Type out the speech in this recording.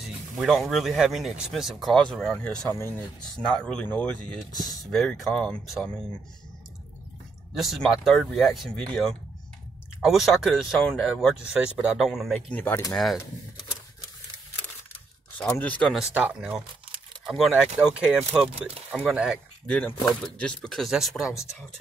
We don't really have any expensive cars around here, so I mean, it's not really noisy. It's very calm. So I mean, this is my third reaction video. I wish I could have shown that worker's face, but I don't want to make anybody mad. So I'm just going to stop now. I'm going to act okay in public. I'm going to act good in public just because that's what I was taught to.